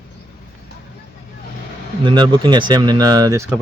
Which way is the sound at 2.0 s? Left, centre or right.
Centre.